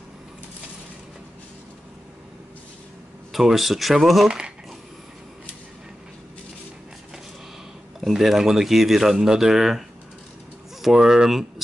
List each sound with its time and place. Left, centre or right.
3.3 s speech: centre
8.1 s speech: centre